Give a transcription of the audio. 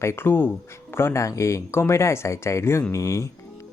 ไปครู่ เพราะนางเองก็ไม่ได้ใส่ใจเรื่องนี้